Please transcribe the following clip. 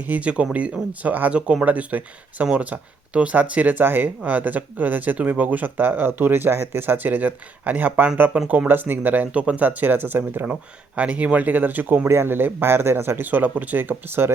ही जी कोंबडी, हा जो कोंबडा दिसतोय समोरचा, तो सात शिरेचा आहे. त्याचे तुम्ही बघू शकता, तुरे जे आहेत ते सात शिरेचे आहेत आणि हा पांढरा पण कोंबडाच निघणार आहे आणि तो पण सात शिऱ्याचाच आहे मित्रांनो. आणि ही मल्टी कलरची कोंबडी आणलेली आहे बाहेर देण्यासाठी. सोलापूरचे एक सर.